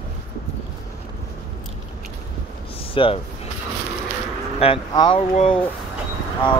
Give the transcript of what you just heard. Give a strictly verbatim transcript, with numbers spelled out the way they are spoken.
So, and I will, I